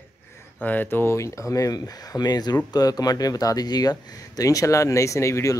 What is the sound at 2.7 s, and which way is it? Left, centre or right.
Speech, left.